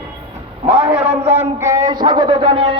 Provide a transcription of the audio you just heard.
মাহে রমজানকে স্বাগত জানিয়ে।